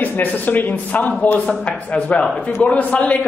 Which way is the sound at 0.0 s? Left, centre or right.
Left.